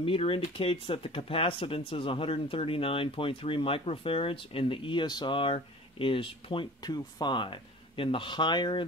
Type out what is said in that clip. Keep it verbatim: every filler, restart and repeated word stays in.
Meter indicates that the capacitance is one hundred thirty-nine point three microfarads and the E S R is zero point two five. And the higher